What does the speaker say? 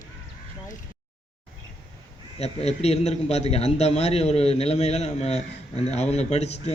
எப்படி இருந்திருக்கும் பார்த்துக்க. அந்த மாதிரி ஒரு நிலைமையில நம்ம அந்த அவங்க படிச்சுட்டு.